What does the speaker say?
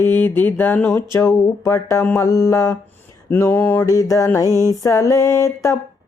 ಐದಿದನು ಚೌಪಟ ಮಲ್ಲ ನೋಡಿದ ನೈಸಲೇ.